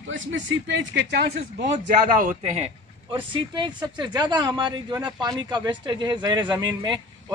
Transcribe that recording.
तो इसमें सीपेज के चांसेस बहुत ज़्यादा होते हैं और सीपेज सबसे ज़्यादा हमारी जो है ना पानी का वेस्टेज है ज़ेर ज़मीन में।